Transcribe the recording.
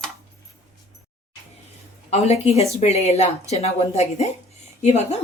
ಅವಲಕ್ಕಿ ಹೆಸರುಬೇಳೆ ಎಲ್ಲ ಚೆನ್ನಾಗಿ ಒಂದಾಗಿದೆ. ಇವಾಗ.